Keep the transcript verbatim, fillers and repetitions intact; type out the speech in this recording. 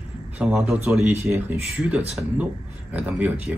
双方都做了一些很虚的承诺，而他没有结。